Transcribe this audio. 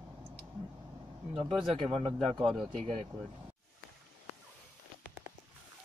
Non penso che vanno d'accordo Tiger e quello.